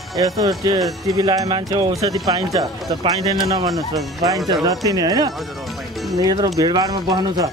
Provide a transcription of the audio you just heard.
यस्तो टिबी लागेको मान्छे औषधि पाइन्छ त पाइँदैन नभन्नुहोस्, पाइन्छ जति नै होइन। यत्रो भिडभाडमा बस्नु छ।